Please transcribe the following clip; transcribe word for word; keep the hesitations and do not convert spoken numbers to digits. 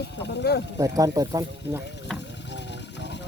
เบิ่งเด้อ เปิดก่อนเปิดก่อนนะ